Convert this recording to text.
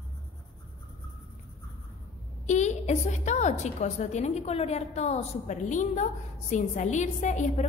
Y eso es todo, chicos. Lo tienen que colorear todo súper lindo, sin salirse, y espero